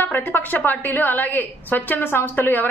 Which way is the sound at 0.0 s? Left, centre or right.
Left.